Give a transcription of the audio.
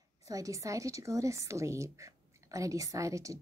So I decided to go to sleep, but I decided to